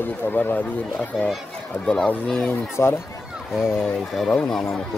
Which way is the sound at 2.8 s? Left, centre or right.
Left.